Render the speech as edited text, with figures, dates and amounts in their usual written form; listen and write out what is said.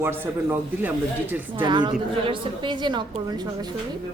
হোয়াটসঅ্যাপে নক দিলে আমরা ডিটেলস জানিয়ে দিব। জুয়েলার্সের পেজে নক করবেন সরাসরি।